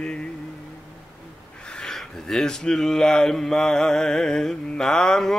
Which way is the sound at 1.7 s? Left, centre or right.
Centre.